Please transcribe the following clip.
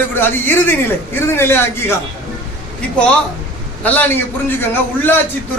அது இறுதி நிலை அங்கீகாரம். இப்போ நல்லா நீங்க புரிஞ்சுக்கோங்க, உள்ளாட்சித்துறை.